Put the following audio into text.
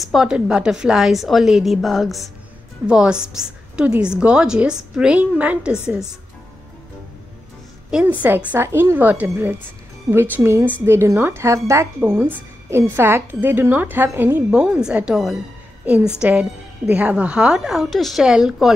Spotted butterflies or ladybugs, wasps, to these gorgeous praying mantises. Insects are invertebrates, which means they do not have backbones. In fact, they do not have any bones at all. Instead, they have a hard outer shell called